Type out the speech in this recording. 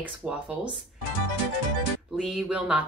Makes waffles. Lee will not.